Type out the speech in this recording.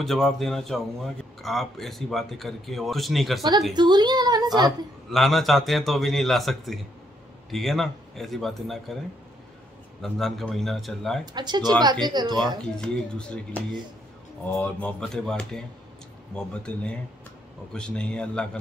जवाब देना चाहूँगा कि आप ऐसी बातें करके और कुछ नहीं कर सकते। मतलब दूरियां लाना चाहते हैं, लाना चाहते हैं तो भी नहीं ला सकते, ठीक है ना। ऐसी बातें ना करें। रमज़ान का महीना चल रहा है, अच्छी अच्छी बातें करो, दुआ कीजिए एक दूसरे के लिए और मोहब्बतें बांटें, मोहब्बतें लें और कुछ नहीं है अल्लाह का।